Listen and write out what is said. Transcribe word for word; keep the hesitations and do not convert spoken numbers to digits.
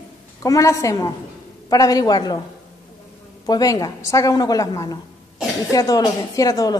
¿Cómo lo hacemos para averiguarlo? Pues venga, saca uno con las manos y cierra todos los, cierra todos los.